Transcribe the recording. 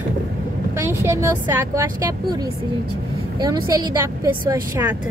Pra encher meu saco. Eu acho que é por isso, gente. Eu não sei lidar com pessoa chata.